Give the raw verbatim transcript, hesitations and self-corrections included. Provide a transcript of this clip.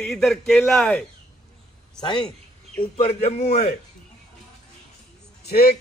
इधर केला है साईं, ऊपर जम्मू है। छह।